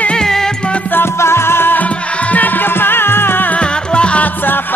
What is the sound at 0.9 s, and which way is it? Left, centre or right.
Music, left.